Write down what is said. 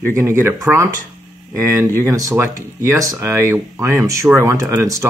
You're going to get a prompt and you're going to select yes, I am sure I want to uninstall.